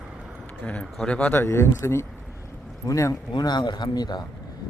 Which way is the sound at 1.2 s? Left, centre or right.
Left.